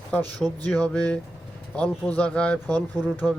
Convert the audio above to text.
আপনার সবজি হবে, অল্প জায়গায় ফল ফ্রুট হবে।